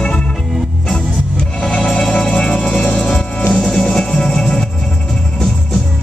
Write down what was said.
(no speech)